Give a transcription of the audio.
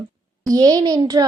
ஏனென்றால்.